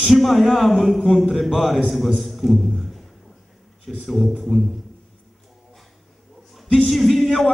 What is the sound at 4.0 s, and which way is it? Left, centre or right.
Speech, centre.